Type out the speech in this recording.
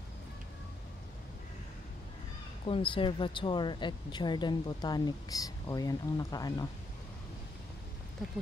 Conservatoire et Jardin Botanique. O, yan ang nakaano. Tapos